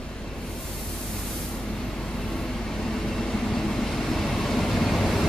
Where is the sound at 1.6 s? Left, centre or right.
Centre.